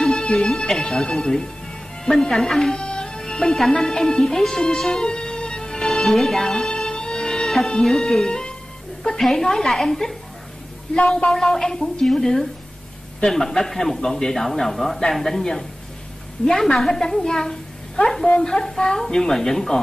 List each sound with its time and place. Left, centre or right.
0.0 s speech: centre
2.8 s music: left
7.8 s speech: centre
11.2 s speech: centre